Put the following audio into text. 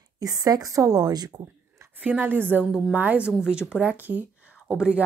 e sexológico. Finalizando mais um vídeo por aqui. Obrigada.